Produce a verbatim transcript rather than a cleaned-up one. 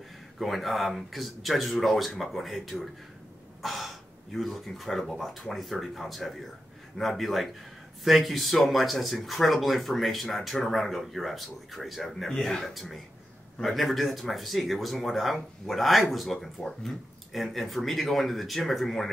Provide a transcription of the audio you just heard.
Going, um, 'cause judges would always come up going, hey, dude, oh, you would look incredible about twenty, thirty pounds heavier. And I'd be like, thank you so much. That's incredible information. I'd turn around and go, you're absolutely crazy. I would never do Yeah. that to me. I'd never do that to my physique. It wasn't what I, what I was looking for. Mm-hmm. And, and for me to go into the gym every morning